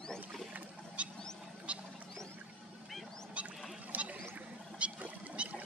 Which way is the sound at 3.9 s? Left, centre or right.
Right.